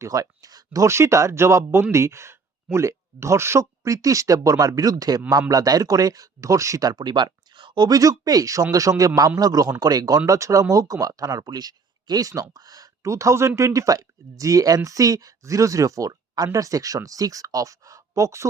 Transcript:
হয়। ধর্ষিতার জবাববন্দি মূলে ধর্ষক প্রীতিশ দেববর্মার বিরুদ্ধে মামলা দায়ের করে ধর্ষিতার পরিবার। অভিযোগ পেয়ে সঙ্গে সঙ্গে মামলা গ্রহণ করে গন্ডাছড়া মহকুমা থানার পুলিশ। কেস নং 2025 GNC 004 under section 6 of POCSO.